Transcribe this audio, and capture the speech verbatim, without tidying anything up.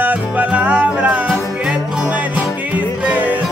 Las palabras que tú me dijiste.